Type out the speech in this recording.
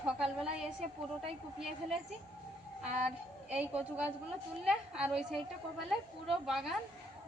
সকালবেলায় এসে পুরোটাই কুপিয়ে ফেলেছি, আর এই কচু গাছগুলো তুললে আর ওই সাইডটা কোপালে পুরো বাগান।